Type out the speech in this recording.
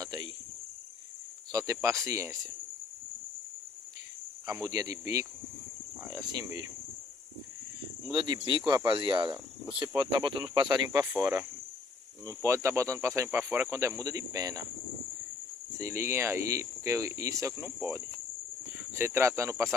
Aí. Só ter paciência. A mudinha de bico, aí é assim mesmo. Muda de bico, rapaziada, você pode estar botando os passarinhos para fora. Não pode estar botando passarinho para fora quando é muda de pena. Se liguem aí, porque isso é o que não pode. Você tratando o passarinho.